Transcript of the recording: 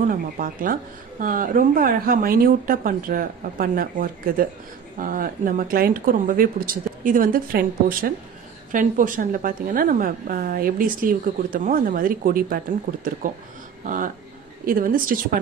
நம்ம பார்க்கலாம். ரொம்ப அழகாக மைன்யூட்டாக பண்ண ஒர்க் இது. நம்ம கிளைண்ட்டுக்கும் ரொம்பவே பிடிச்சது. இது வந்து front portion. Front போர்ஷனில் பார்த்தீங்கன்னா நம்ம எப்படி ஸ்லீவுக்கு கொடுத்தோமோ அந்த மாதிரி கொடி பேட்டர்ன் கொடுத்துருக்கோம். இது வந்து ஸ்டிச் பண்ண.